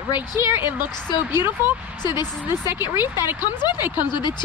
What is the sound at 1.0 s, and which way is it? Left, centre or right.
Speech, left.